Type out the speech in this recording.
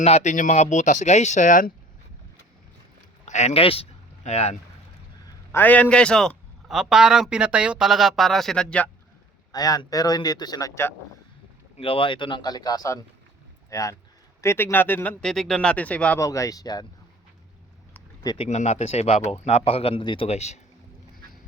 Natin yung mga butas, guys. Ayan. Ayan, guys. Ayan. Ayan, guys, oh. Ah, parang pinatayo talaga, parang sinadya. Ayan, pero hindi ito sinadya. Gawa ito ng kalikasan. Ayan. Titignan natin sa ibabaw, guys. Yan. Titignan natin sa ibabaw. Napakaganda dito, guys.